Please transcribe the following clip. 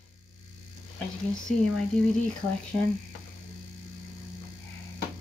As you can see, my DVD collection.